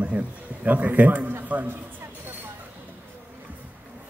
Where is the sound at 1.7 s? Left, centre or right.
Right.